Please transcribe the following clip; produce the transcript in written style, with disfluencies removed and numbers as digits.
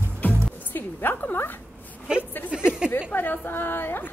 Sylvia kom med. Plutselig så bytter vi ut bare, og så ja.